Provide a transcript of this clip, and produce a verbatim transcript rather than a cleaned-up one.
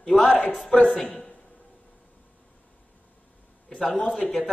You are expressing. It's almost like.